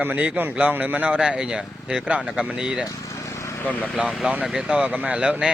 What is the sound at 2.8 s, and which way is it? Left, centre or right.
Vehicle, left.